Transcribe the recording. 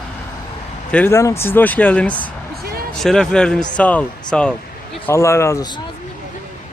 Feride Hanım, siz de hoş geldiniz. Şeref verdiniz. Sağ ol, sağ ol. Allah razı olsun.